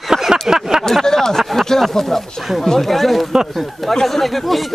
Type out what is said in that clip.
Jeszcze raz potraf. Magazynek wypnij.